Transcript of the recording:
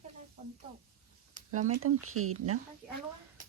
ก็เลยฝนตก เราไม่ต้องขีดเนาะ เอาลูก